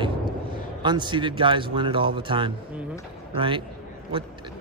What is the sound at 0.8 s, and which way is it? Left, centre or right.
Speech, centre.